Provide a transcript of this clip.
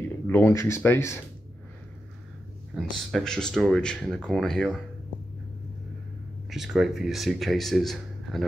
Laundry space and extra storage in the corner here, which is great for your suitcases and